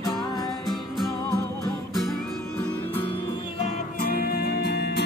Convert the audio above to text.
I know true love.